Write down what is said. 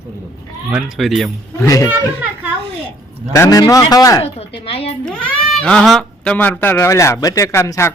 મંચુરિયમ. તને ન ખવાય. હા, તમારે તારે ઓલા બટેકાનું શાક.